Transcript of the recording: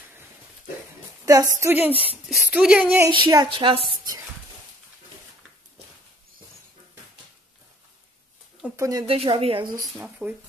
Tá studenejšia časť. Úplne deja vu, jak zo sna, fuj.